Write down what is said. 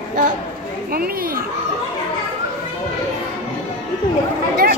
Look, Mommy. There.